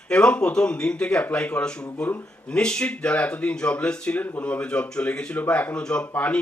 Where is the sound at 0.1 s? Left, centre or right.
Centre.